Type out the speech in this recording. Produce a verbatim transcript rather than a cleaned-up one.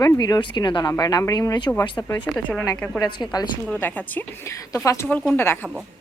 ভিডিওর স্ক্রিনে দেওয়া number number imo রয়েছে, হোয়াটসঅ্যাপ রয়েছে। তো চলুন, এক এক করে আজকে কালেকশনগুলো দেখাচ্ছি। তো first of all কোনটা দেখাবো?